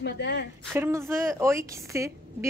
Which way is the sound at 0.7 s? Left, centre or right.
Centre.